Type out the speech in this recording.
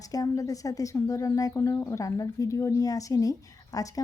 আজকে আপনাদের সাথে সুন্দর রান্নায় কোনো রান্নার ভিডিও নিয়ে আসিনি। আজকে।